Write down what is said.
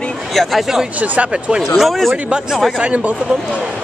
Yeah, I think we should stop at 20. No, it isn't. $40 for signing both of them?